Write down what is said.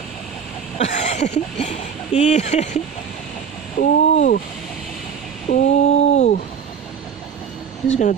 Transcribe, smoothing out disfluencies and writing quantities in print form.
Ooh. Ooh. This is gonna